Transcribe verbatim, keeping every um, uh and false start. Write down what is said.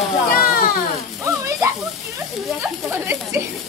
ওই দেখো কি সুন্দর করেছে।